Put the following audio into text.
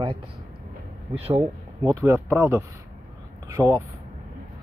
Right, we show what we are proud of, to show off.